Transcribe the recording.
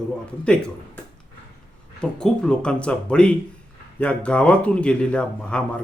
करू, आपण ते करू. पण खूप लोकांचा बळी या गावातून गेलेल्या महामार्ग.